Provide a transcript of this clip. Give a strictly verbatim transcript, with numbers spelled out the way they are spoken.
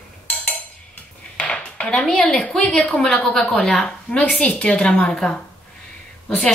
Para mí el Nesquik es como la Coca-Cola, no existe otra marca. O sea,